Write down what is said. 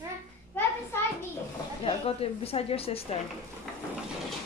Right beside me. Yeah, go to beside your sister.